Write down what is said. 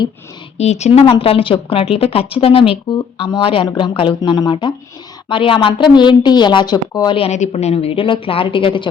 ఈ చిన్న మంత్రాలను చెప్పుకున్నట్లయితే ఖచ్చితంగా మీకు అమ్మవారి అనుగ్రహం కలుగుతుందన్నమాట. మరి ఆ మంత్రం ఏంటి, ఎలా చెప్పుకోవాలి అనేది ఇప్పుడు నేను వీడియోలో క్లారిటీగా అయితే.